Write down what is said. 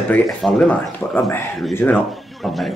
Che fallo di mani, poi vabbè, lui dice di no, va bene.